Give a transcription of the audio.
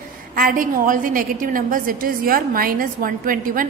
Adding all the negative numbers, it is your minus 121.